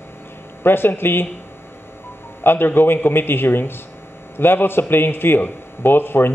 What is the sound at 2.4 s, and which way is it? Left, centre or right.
A man's voice, left.